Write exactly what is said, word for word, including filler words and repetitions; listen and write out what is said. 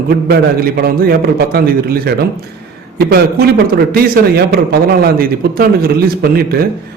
Good bad ugly படம் வந்து April பத்தாம் தேதி ரிலீஸ் ஆகிடும். இப்போ கூலி படத்தோட டீசரை ஏப்ரல் பதினாலாம் தேதி புத்தாண்டுக்கு ரிலீஸ் பண்ணிட்டு.